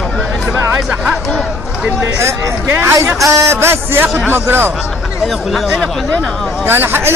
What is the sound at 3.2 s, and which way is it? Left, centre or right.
Speech, right.